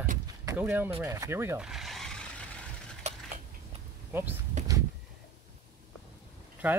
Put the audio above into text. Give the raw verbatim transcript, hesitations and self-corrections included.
Go down the ramp. Here we go. Whoops. Try